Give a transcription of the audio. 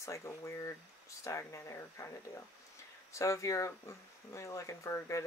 It's like a weird stagnant air kind of deal. So if you're looking for a good